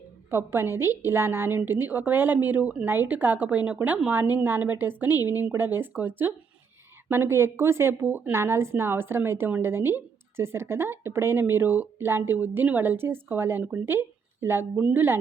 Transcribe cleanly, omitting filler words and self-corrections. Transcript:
పప్పు అనేది ఇలా నాని ఉంటుంది. ఒకవేళ మీరు నైట్ కాకపోయినా కూడా మార్నింగ్ నానబెట్టేసుకొని ఈవినింగ్ కూడా వేసుకోవచ్చు. మనకు ఎక్కువసేపు నానాల్సిన అవసరం అయితే ఉండదని చూసారు కదా. ఎప్పుడైనా మీరు ఇలాంటి ఉద్దిని వడలు చేసుకోవాలి అనుకుంటే ఇలా గుండు లాంటి.